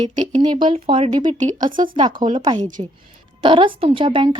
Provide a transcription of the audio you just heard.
ते enable for DBT असंच दाखवलं पाहिजे, तरच तुमच्या बँक.